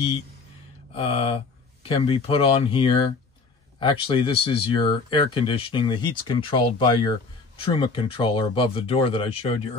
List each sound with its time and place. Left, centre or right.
0.9 s speech: left